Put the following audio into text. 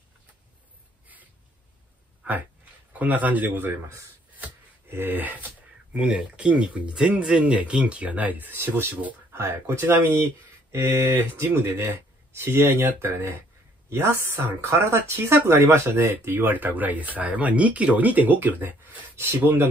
はい。こんな感じでございます。もうね、筋肉に全然ね、元気がないです。しぼしぼ。はい。これちなみに、ジムでね、知り合いに会ったらね、やすさん体小さくなりましたねって言われたぐらいです。はい。まあ2キロ、2.5キロね、しぼんだ。